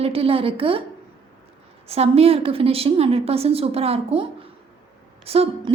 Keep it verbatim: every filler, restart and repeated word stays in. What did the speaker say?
குவாலிட்டியில் இருக்குது. செம்மையாக இருக்குது. Finishing hundred percent சூப்பராக இருக்கும். ஸோ.